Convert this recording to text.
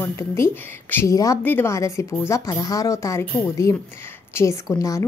ఉంటుంది. క్షీరాబ్ది ద్వాదశి పూజ 16వ తారీఖు ఉదయం చేసుకున్నాను.